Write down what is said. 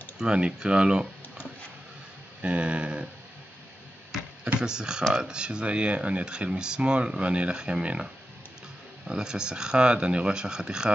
ואני אקרא לו 0, 1, שזה יהיה, אני אתחיל משמאל ואני אלך ימינה. אז 0, 1, אני רואה שהחתיכה